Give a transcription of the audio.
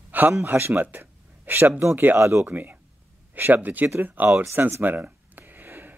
हम हशमत, शब्दों के आलोक में, शब्द चित्र और संस्मरण।